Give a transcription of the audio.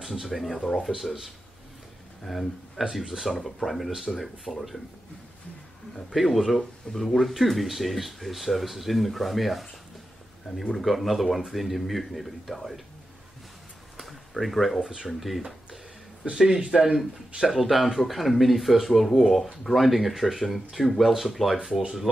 Absence of any other officers. And as he was the son of a prime minister, they all followed him. Peel was awarded two VCs for his services in the Crimea, and he would have got another one for the Indian Mutiny, but he died. Very great officer indeed. The siege then settled down to a kind of mini First World War, grinding attrition, two well-supplied forces.